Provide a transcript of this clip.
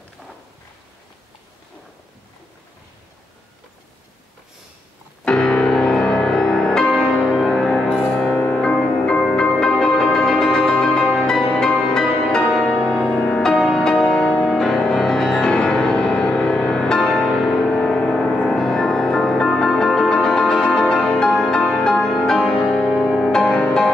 (no speech)